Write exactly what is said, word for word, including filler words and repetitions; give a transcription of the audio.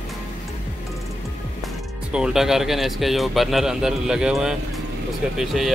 इसको उल्टा करके ना इसके जो बर्नर अंदर लगे हुए हैं उसके पीछे ये।